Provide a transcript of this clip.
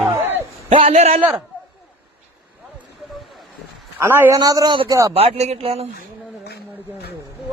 ಏ, ಅಲ್ಲೇರ ಅಲ್ಲೇರ ಅಣ್ಣ, ಏನಾದ್ರು ಅದಕ್ಕೆ ಬಾಟ್ಲಿ ಗಿಟ್ಲಿ ಏನು?